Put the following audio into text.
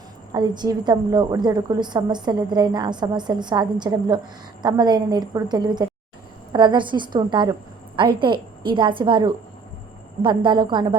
అది జీవితంలో ఒడిదుడుకులు, సమస్యలు ఎదురైన ఆ సమస్యలు సాధించడంలో తమదైన నేర్పును, తెలివితేటలు ప్రదర్శిస్తూ ఉంటారు. అయితే ఈ రాశివారు బంధాలకు అనుబంధాలకు.